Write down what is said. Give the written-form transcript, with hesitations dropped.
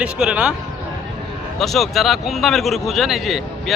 করে না দর্শক, যারা কম দামের গরু খোঁজেন, এই যে।